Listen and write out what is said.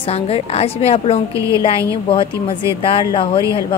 सांगड़। आज मैं आप लोगों के लिए लाई हूँ बहुत ही मज़ेदार लाहौरी हलवा।